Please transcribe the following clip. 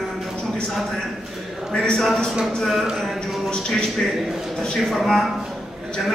डॉक्टरों के साथ हैं। मेरे साथ इस वक्त जो स्टेज पे तशरीफ़ फरमा। जनरल।